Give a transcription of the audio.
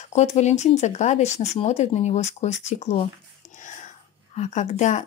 Кот Валентин загадочно смотрит на него сквозь стекло. А когда